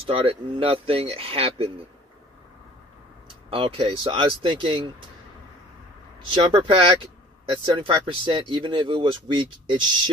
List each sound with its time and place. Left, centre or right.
0.0 s speech: right
3.4 s speech: right
6.3 s speech: centre